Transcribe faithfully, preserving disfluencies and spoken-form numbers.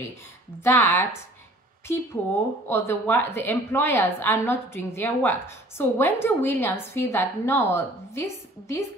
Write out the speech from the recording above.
That people or the the employers are not doing their work. So Wendy Williams feel that no, this this.